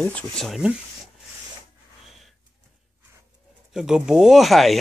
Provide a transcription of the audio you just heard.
Minutes with Simon. A good boy.